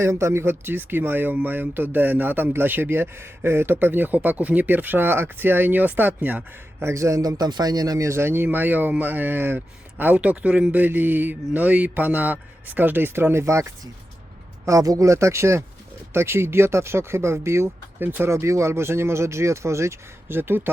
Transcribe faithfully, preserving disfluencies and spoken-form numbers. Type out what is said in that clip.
Mają tam ich odciski, mają, mają to D N A tam dla siebie. E, To pewnie chłopaków nie pierwsza akcja i nie ostatnia. Także będą tam fajnie namierzeni. Mają e, auto, którym byli, no i pana z każdej strony w akcji. A w ogóle tak się, tak się idiota w szok chyba wbił tym, co robił, albo że nie może drzwi otworzyć, że tutaj